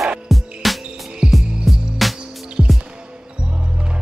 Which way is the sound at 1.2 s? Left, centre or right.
Centre.